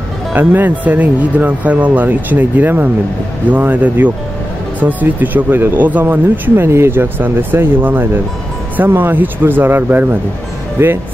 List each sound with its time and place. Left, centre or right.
0.3 s speech: right